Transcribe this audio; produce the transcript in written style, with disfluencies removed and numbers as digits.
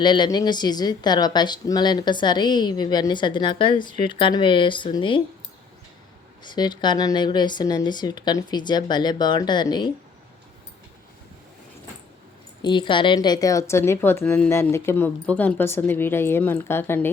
ఇంకా చీజ్ తర్వాత ఫస్ట్ మళ్ళీ వెనకసారి ఇవన్నీ సర్దినాక స్వీట్ కార్న్ వేస్తుంది. స్వీట్ కార్న్ అనేది కూడా వేస్తుందండి. Sweet corn pizza భలే బాగుంటుందండి. ఈ కరెంట్ అయితే వస్తుంది పోతుంది, అందుకే మబ్బు కనిపిస్తుంది వీడియో, ఏమనుకోకండి.